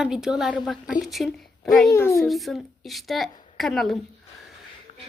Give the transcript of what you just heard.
Videolara bakmak için burayı basırsın. İşte kanalım.